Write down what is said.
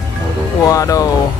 Waduh.